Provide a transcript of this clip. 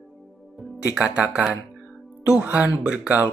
Dikatakan Tuhan bergaul.